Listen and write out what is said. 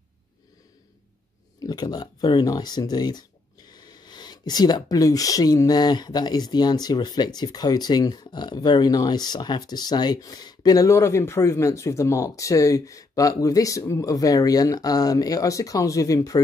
Look at that, very nice indeed. You see that blue sheen there? That is the anti-reflective coating. Very nice, I have to say. Been a lot of improvements with the Mark II, but with this variant, it also comes with improved